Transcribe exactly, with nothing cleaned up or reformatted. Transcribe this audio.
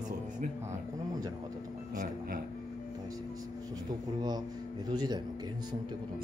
そうですね。はい、この門じゃなかったと思いますけど、はいはい、大山寺さん。そうするとこれは江戸時代の現存ということに。